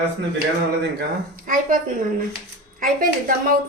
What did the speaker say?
బిర్యానీ అవ్వలేదు ఇంకా? అయిపోతుంది అన్న, అయిపోయింది, దమ్ అవుతుంది.